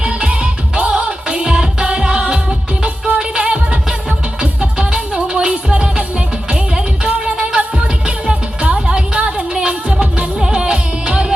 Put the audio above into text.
ഓ തെയ്യാരത്താരാ. മുപ്പത്തി മുക്കോടി ദേവതക്കെന്നും മുത്തപ്പനെന്നും ഒരീശ്വരനല്ലേ, ഏഴരിൽ തോഴനായി വന്നുദിക്കില്ലേ, കാലാഴിനാഥന്റെ അംശമൊന്നല്ലേ.